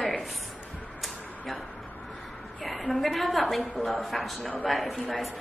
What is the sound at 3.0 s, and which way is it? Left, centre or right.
A woman's voice, centre.